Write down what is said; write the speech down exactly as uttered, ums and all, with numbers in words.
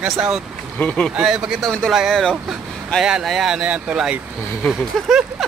South. Ay, pakita mo yung tulay, ayan oh. Ayan, ayan, ayan, tulay.